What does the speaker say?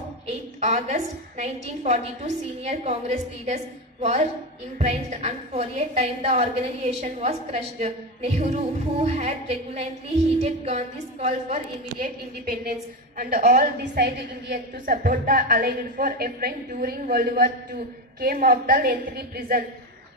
8th August 1942, senior Congress leaders were imprisoned and for a time the organization was crushed. Nehru, who had regularly heeded Gandhi's call for immediate independence and all decided India to support the Allied for a front during World War II, came off the lengthy prison.